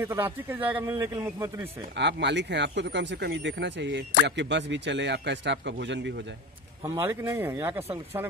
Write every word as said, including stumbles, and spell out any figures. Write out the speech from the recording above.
तो रांची के जाएगा मिलने के लिए मुख्यमंत्री से। आप मालिक हैं, आपको तो कम से कम ये देखना चाहिए कि आपकी बस भी चले, आपका स्टाफ का भोजन भी हो जाए। हम मालिक नहीं है, यहाँ का संरक्षण।